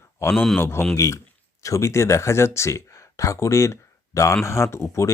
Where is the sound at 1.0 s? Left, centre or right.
Left.